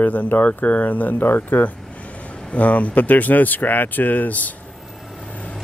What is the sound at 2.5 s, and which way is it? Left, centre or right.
Speech, left.